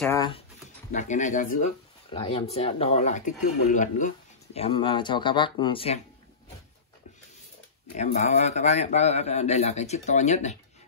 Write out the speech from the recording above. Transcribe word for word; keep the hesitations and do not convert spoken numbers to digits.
Đặt cái này ra giữa là em sẽ đo lại kích thước một lượt nữa để em cho các bác xem. Em báo các bác, bác đây là cái chiếc to nhất này.